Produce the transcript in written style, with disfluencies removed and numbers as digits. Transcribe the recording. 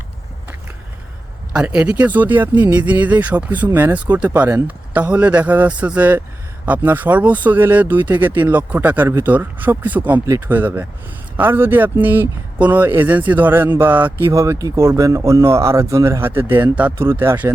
আর এদিকে যদি আপনি নিজে নিজেই সব কিছু ম্যানেজ করতে পারেন, তাহলে দেখা যাচ্ছে যে আপনার সর্বোচ্চ গেলে 2 থেকে 3 লক্ষ টাকার ভিতর সব কিছু কমপ্লিট হয়ে যাবে। আর যদি আপনি কোনো এজেন্সি ধরেন বা কিভাবে কি করবেন অন্য আরেকজনের হাতে দেন, তার থ্রুতে আসেন।